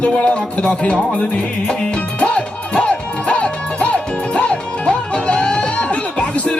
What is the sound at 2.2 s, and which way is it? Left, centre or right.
Music, left.